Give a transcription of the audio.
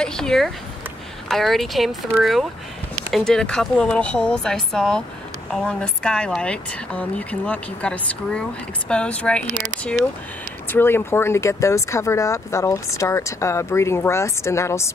Right here, I already came through and did a couple of little holes I saw along the skylight. You can look, you've got a screw exposed right here too. It's really important to get those covered up. That'll start breeding rust, and that'll